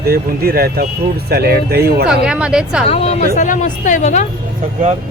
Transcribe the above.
ते boondi raita, fruit salad, दही वडा. सगळ्यामध्ये चालतो. हा मसाला मस्त आहे बघा. सगळा.